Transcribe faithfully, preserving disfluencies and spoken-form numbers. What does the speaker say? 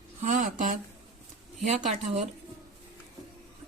हा आकार ह्या काठावर.